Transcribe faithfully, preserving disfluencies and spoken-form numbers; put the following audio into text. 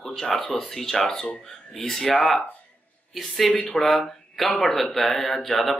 चार सौ अस्सी, चार सौ बीस या इससे भी थोड़ा कम पड़ सकता है या ज़्यादा।